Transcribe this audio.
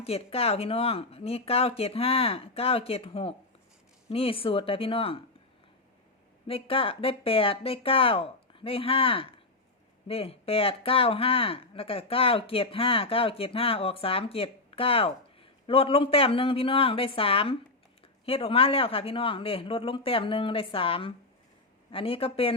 379พี่น้อง นี่975 976นี่สูตรนะพี่น้อง ได้9ได้8ได้9ได้5เด้895แล้วก็975 975ออก379ลดลงแต้มหนึ่งพี่น้องได้3เฮ็ดออกมาแล้วค่ะพี่น้องเด้ลดลงแต้มหนึ่งได้3อันนี้ก็เป็น